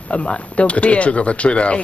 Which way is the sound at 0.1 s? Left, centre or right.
Left.